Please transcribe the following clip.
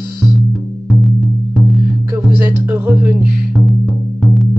Que vous êtes revenu.